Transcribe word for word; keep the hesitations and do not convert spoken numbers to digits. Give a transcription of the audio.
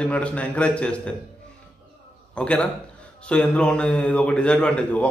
మినిట్స్ని encourage చేస్తే, ఓకేనా? So ఇందులో ఉన్న ఇది ఒక డిసడ్వాంటేజ్.